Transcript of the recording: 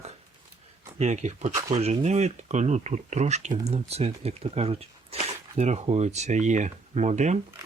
Ніяких пошкоджень не видно, ну тут трошки, ну це, як то кажуть, не рахується. Є модем.